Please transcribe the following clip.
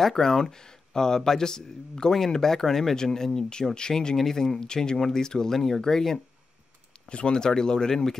Background, by just going into background image and changing anything, changing one of these to a linear gradient, just one that's already loaded in, we can